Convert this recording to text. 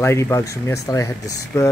Ladybugs from yesterday had dispersed.